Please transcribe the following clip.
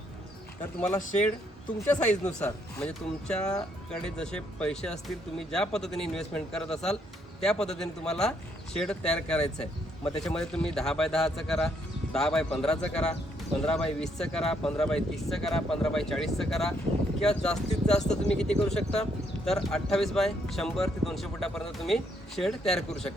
तर तुम्हाला शेड तुमच्या साईजनुसार, म्हणजे तुमच्याकडे जसे पैसे असतील, तुम्ही ज्या पद्धतीने इन्व्हेस्टमेंट करत असाल त्या पद्धतीने तुम्हाला शेड तयार करायचं आहे. मग त्याच्यामध्ये तुम्ही 10 बाय 10चं करा, 10 बाय 15चं करा, 15 बाय 20चं करा, 15 बाय 30चं करा, 15 बाय 40चं करा किंवा जास्तीत जास्त तुम्ही किती करू शकता, तर 28 बाय 100 ते 200 फुटापर्यंत तुम्ही शेड तयार करू शकता.